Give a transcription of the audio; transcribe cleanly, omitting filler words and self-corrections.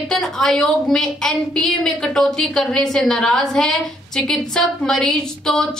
वेतन आयोग में एनपीए में कटौती करने से नाराज है। चिकित्सक मरीज तो।